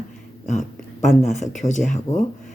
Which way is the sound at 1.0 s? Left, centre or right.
Left.